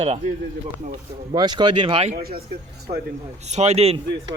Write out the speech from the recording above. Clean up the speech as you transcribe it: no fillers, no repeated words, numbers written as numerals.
জি জি জি, বকনা বাচ্চা ভাই। বয়স কয়দিন ভাই? বয়স আজকে 6 দিন ভাই। 6 দিন। জি।